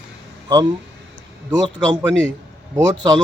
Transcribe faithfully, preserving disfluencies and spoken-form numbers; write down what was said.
हम दोस्त कंपनी बहुत सालों।